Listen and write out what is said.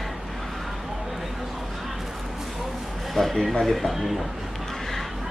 ตัดเองน่าจะตัดไม่หมด